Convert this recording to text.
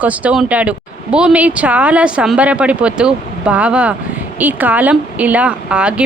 వస్తూ ఉంటాడు. భూమి చాలా సంబరపడిపోతూ, బావా ఈ కాలం ఇలా ఆగి.